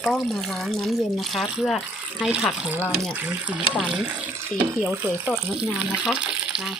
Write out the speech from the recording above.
ก็มาล้างน้ำเย็นนะคะ เพื่อให้ผักของเราเนี่ยมีสีสันสีเขียวสวยสดงดงามนะคะน่า